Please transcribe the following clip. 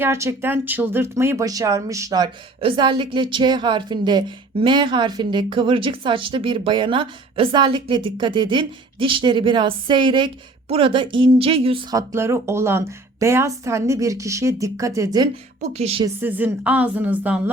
Gerçekten çıldırtmayı başarmışlar. Özellikle Ç harfinde, M harfinde kıvırcık saçlı bir bayana özellikle dikkat edin. Dişleri biraz seyrek. Burada ince yüz hatları olan beyaz tenli bir kişiye dikkat edin. Bu kişi sizin ağzınızdan